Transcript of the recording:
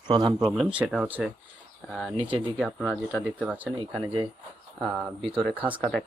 প্রধান প্রবলেম, সেটা হচ্ছে নিচের দিকে আপনারা যেটা দেখতে পাচ্ছেন, এখানে যে ভিতরে খাঁজ কাটা।